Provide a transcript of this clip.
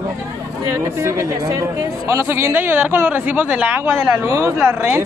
Yo te pido que te acerques. O nos hubiera de ayudar con los recibos del agua, de la luz, la renta.